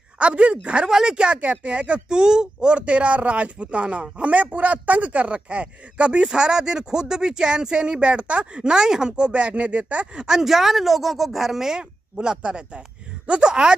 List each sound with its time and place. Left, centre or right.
0.2 s speech: right
0.8 s speech: centre
10.2 s speech: centre